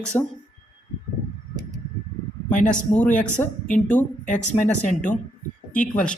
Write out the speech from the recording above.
X minus 3 X into X minus 8 equals.